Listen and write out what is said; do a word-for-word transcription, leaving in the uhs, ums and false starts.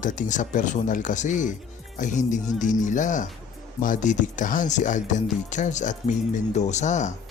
Dating sa personal kasi ay hinding-hindi nila madidiktahan si Alden Richards at Maine Mendoza.